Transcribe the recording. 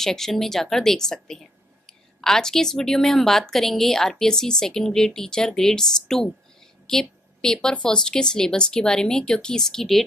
Section में जाकर देख सकते हैं। आज के इस वीडियो में हम बात करेंगे RPSC second grade teacher grades 2 के पेपर फर्स्ट के सिलेबस के बारे में, क्योंकि इसकी डेट